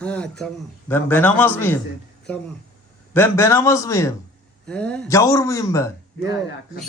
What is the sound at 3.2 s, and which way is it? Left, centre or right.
A man's voice, centre.